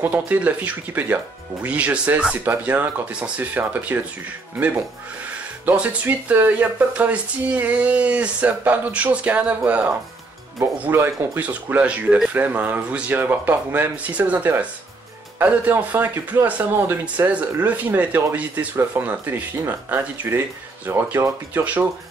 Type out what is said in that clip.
Contenter de la fiche Wikipédia. Oui, je sais, c'est pas bien quand t'es censé faire un papier là-dessus. Mais bon. Dans cette suite, il n'y a pas de travesti et ça parle d'autre chose qui a rien à voir. Bon, vous l'aurez compris, sur ce coup-là, j'ai eu la flemme, hein, vous irez voir par vous-même si ça vous intéresse. A noter enfin que plus récemment en 2016, le film a été revisité sous la forme d'un téléfilm intitulé The Rocky Horror Picture Show.